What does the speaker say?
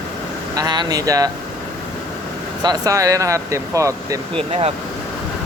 อาหารนี่จะ สะซ่ายเลยนะครับ เต็มคอกเต็มพื้นนะครับ